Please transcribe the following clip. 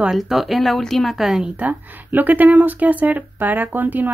Alto en la última cadenita. Lo que tenemos que hacer para continuar.